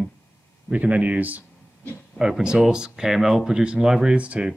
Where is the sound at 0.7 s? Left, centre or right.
Right.